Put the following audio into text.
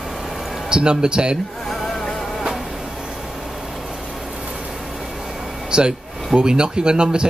To number 10. So, we'll be knocking on number 10.